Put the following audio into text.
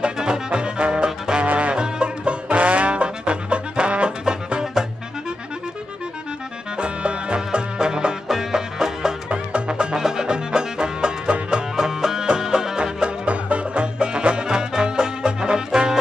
(no speech)